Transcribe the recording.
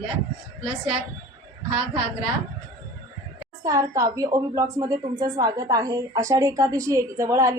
Plus हा घागरा. नमस्कार, काव्य ओवी ब्लॉग्समध्ये तुमचं स्वागत आहे. आषाढी एकादशी एक जवळ आली.